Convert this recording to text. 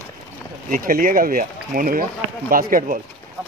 ये खेलिएगा भैया मोनू भैया बास्केटबॉल।